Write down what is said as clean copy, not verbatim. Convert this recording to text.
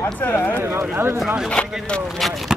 I live in Mountain.